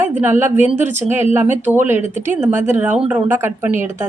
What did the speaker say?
இது நல்லா வெந்துருச்சுங்க. எல்லாமே தோல் எடுத்துட்டு இந்த மாதிரி ரவுண்ட் ரவுண்டாக கட் பண்ணி எடுத்தாச்சு.